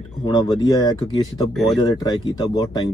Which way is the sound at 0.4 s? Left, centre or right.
Centre.